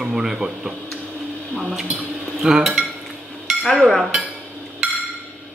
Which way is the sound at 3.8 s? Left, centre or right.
Centre.